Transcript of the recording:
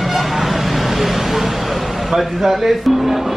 10 సార్లు.